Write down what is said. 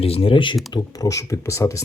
Різні речі, то прошу підписатись.